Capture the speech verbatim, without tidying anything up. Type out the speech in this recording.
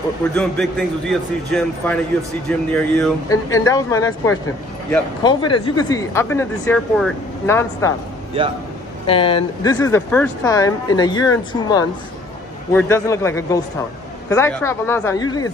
We're, we're doing big things with U F C Gym. Find a U F C gym near you. And, and that was my next question. Yep. COVID, as you can see, I've been at this airport nonstop. Yeah. And this is the first time in a year and two months where it doesn't look like a ghost town. 'Cause I Yeah. travel nonstop. Usually it's